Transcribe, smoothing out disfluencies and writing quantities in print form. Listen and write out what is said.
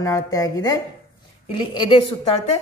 ಅಳತೆ ಆಗಿದೆ. ಇಲ್ಲಿ ಎದೆ ಸುತ್ತಳತೆ.